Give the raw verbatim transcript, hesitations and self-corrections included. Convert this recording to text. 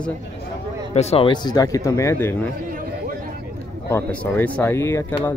Pessoal, esses daqui também é dele, né? Ó, pessoal, esse aí e aquela ali.